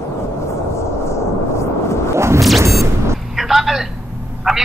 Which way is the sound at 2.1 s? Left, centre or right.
Right.